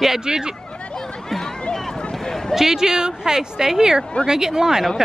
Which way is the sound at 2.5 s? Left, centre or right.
Centre.